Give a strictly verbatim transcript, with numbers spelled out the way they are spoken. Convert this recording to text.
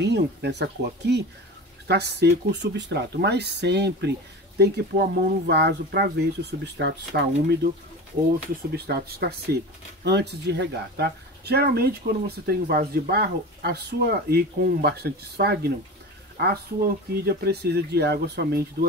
Nessa cor aqui, está seco o substrato, mas sempre tem que pôr a mão no vaso para ver se o substrato está úmido ou se o substrato está seco, antes de regar, tá? Geralmente, quando você tem um vaso de barro, a sua, e com bastante esfagno, a sua orquídea precisa de água somente duas